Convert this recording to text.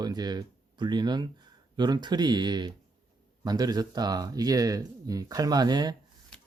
이제 불리는 이런 틀이 만들어졌다. 이게 이 칼만의